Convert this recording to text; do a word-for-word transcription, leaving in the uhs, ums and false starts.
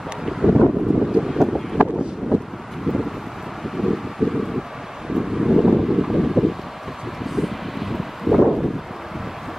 (no speech)